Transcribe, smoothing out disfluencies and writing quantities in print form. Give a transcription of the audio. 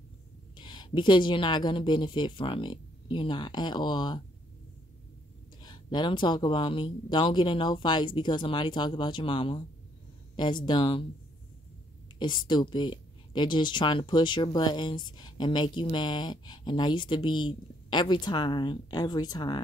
Because you're not going to benefit from it. You're not at all. Let them talk about me. Don't get in no fights because somebody talked about your mama. That's dumb. It's stupid. They're just trying to push your buttons and make you mad. And I used to be every time.